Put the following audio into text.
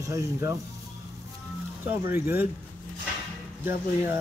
As you can tell, it's all very good. Definitely.